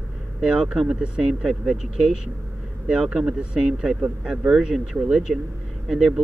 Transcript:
They all come with the same type of education. They all come with the same type of aversion to religion, and their